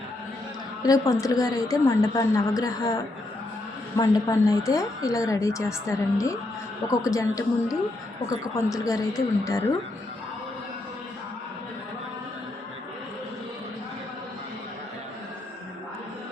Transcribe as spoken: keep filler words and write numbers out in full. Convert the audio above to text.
ఇలా పంతులు గారు అయితే మండపాన్ని, నవగ్రహ మండపాన్ని అయితే ఇలా రెడీ చేస్తారండి. ఒక్కొక్క జంట ముందు ఒక్కొక్క పంతులు గారు అయితే ఉంటారు.